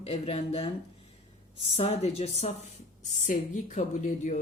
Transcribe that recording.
Evrenden sadece saf sevgi kabul ediyorum.